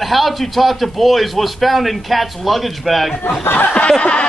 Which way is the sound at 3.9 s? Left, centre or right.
Left.